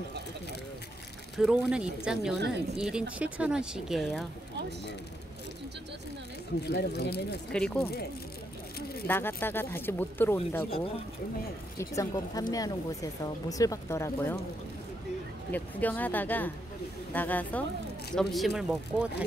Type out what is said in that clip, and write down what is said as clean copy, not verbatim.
들어오는 입장료는 1인 7,000원씩이에요. 그리고 나갔다가 다시 못 들어온다고 입장권 판매하는 곳에서 못을 박더라고요. 구경하다가 나가서 점심을 먹고 다시.